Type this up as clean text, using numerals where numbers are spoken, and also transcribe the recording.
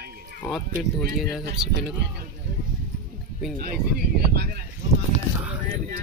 हाथ पैर धो लिया जाए सबसे पहले तो।